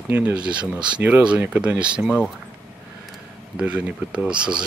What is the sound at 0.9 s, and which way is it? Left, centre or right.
Speech, centre.